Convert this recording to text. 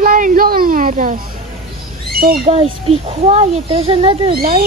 Lion looking at us. So guys, be quiet. There's another lion.